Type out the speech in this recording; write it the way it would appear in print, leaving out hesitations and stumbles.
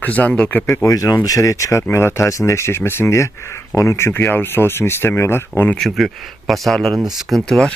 Kızan da o köpek. O yüzden onu dışarıya çıkartmıyorlar Tyson'la eşleşmesin diye. Onun çünkü yavrusu olsun istemiyorlar. Onun çünkü basarlarında sıkıntı var.